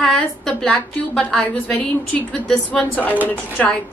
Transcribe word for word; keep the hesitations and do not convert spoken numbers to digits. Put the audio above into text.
Has the black tube, but I was very intrigued with this one, so I wanted to try.